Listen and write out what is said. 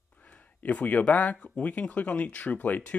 If we go back, we can click on the Trueplay 2